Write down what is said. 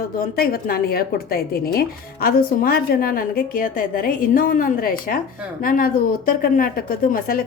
ಅಂತ ಇವತ್ತು ನಾನು ಹೇಳ್ಕೊಡ್ತಾ ಇದ್ದೀನಿ. ಅದು ಸುಮಾರು ಜನ ನನಗೆ ಕೇಳ್ತಾ ಇದ್ದಾರೆ. ಇನ್ನೂ ಒಂದು ಅಂದರೆ ಆಶಾ, ನಾನು ಅದು ಉತ್ತರ ಕರ್ನಾಟಕದ್ದು ಮಸಾಲೆ.